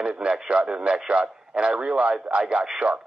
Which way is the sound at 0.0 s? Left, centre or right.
Right.